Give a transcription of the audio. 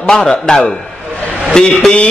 បស់រដូវ។ ទី2។